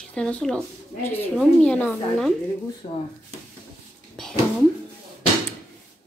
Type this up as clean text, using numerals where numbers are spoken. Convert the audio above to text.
C'è solo mia nonna. Però.